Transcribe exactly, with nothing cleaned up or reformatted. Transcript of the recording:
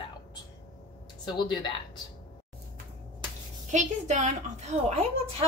Out. So we'll do that. Cake is done, although I will tell